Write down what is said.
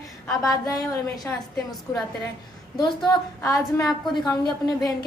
आबाद रहें और हमेशा हंसते मुस्कुराते रहें। दोस्तों, आज मैं आपको दिखाऊंगी अपने बहन के।